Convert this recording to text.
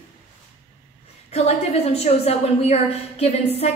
Collectivism shows up when we are given